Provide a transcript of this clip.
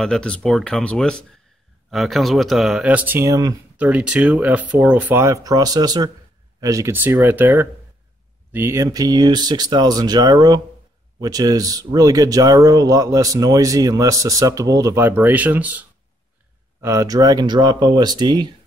That this board comes with. Comes with a STM32F405 processor, as you can see right there. The MPU6000 gyro, which is really good gyro, a lot less noisy and less susceptible to vibrations. Drag and drop OSD.